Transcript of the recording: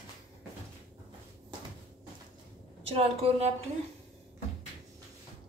Chiroyli ko'rinyaptimi?